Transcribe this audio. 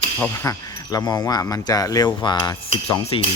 เพราะว่าเรามองว่ามันจะเร็วกว่า 12 4